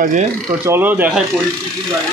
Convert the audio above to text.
তো চলো দেখাই পরিস্থিতি।